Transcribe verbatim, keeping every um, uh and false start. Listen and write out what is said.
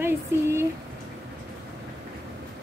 Spicy.